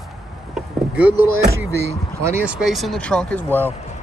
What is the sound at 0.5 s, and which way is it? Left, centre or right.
Vehicle, centre.